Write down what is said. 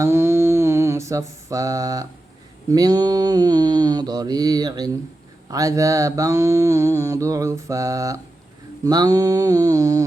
সাফফা মিন দরি'ইন আযাবান দুউফা মান।